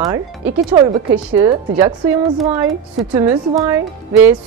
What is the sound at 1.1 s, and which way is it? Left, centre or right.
Speech, centre.